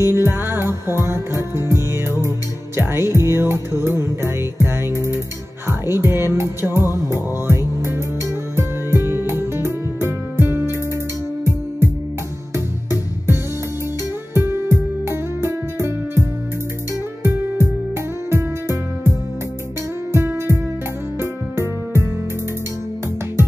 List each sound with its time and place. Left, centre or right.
0.0 s music: right
12.5 s music: right